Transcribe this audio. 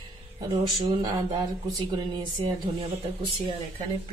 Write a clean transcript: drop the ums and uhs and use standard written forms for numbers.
রসুন আদার কুচি করে নিয়েছি, আর ধনিয়া পাতা কুচি, আর এখানে।